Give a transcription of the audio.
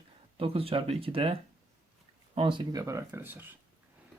9 çarpı 2 de 18 yapar arkadaşlar.